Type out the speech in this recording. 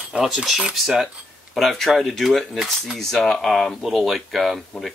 Now it's a cheap set, but I've tried to do it, and it's these little, like, what do they